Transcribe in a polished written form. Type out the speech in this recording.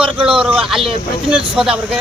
ವರ್ಗಗಳವರು ಅಲ್ಲಿ ಪ್ರತಿನಿಧಿಸೋದು ಅವ್ರಿಗೆ.